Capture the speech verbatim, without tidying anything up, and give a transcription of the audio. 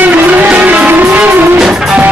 (no speech)